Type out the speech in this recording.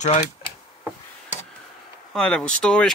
High level storage.